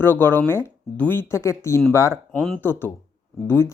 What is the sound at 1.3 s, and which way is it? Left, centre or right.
Speech, left.